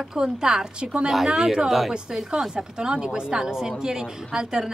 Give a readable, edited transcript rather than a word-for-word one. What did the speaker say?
Raccontarci com'è nato questo il concept, no, di quest'anno, Sentieri Alternativi.